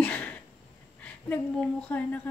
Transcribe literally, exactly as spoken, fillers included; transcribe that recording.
Nagmumukha na.